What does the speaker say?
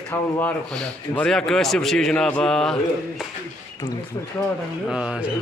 تھاوُن وارٕ خۄدا۔ واریاہ کٲسِب چھِ یہِ جناب، آ۔